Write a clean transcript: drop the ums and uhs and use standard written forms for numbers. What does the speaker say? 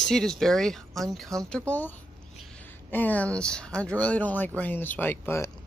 Seat is very uncomfortable, and I really don't like riding this bike, but